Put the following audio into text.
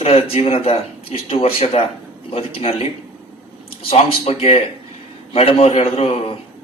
ಜೀವನದ ಇಷ್ಟು ವರ್ಷದ ಬದುಕಿನಲ್ಲಿ ಸಾಂಗ್ಸ್ ಬಗ್ಗೆ ಮೇಡಮ್ ಅವ್ರು ಹೇಳಿದ್ರು.